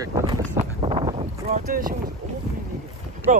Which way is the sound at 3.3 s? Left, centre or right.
Right.